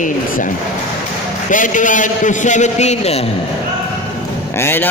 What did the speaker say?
21-17. And